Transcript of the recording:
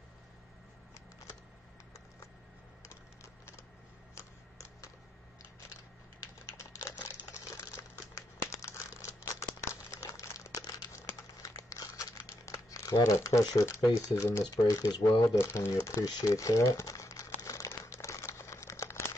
A lot of fresher faces in this break as well. Definitely appreciate that.